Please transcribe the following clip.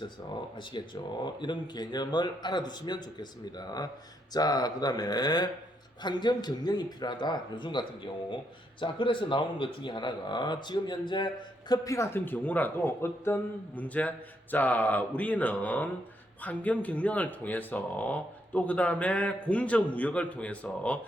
있어서 아시겠죠? 이런 개념을 알아두시면 좋겠습니다. 자, 그 다음에 환경 경영이 필요하다. 요즘 같은 경우. 자, 그래서 나오는 것 중에 하나가 지금 현재 커피 같은 경우라도 어떤 문제? 자, 우리는 환경 경영을 통해서 또 그 다음에 공정무역을 통해서.